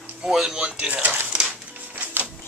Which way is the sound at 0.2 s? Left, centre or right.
Centre.